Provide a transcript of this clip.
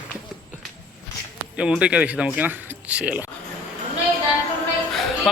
ఏముంటే ఇంకా తీసేద్దాం, ఓకేనా? చలో.